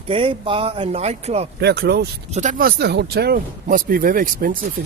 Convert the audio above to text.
Gay bar and nightclub, they're closed. So that was the hotel. Must be very expensive.